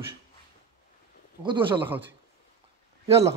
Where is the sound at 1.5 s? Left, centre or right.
Centre.